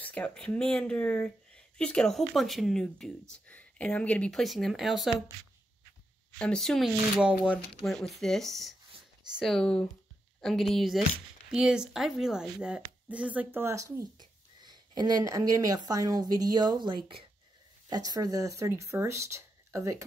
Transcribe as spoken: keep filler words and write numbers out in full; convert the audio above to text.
Scout Commander. Just get a whole bunch of new dudes. And I'm gonna be placing them. I also, I'm assuming you all went with this. So I'm gonna use this because I realized that this is like the last week. And then I'm gonna make a final video, like that's for the thirty-first of it.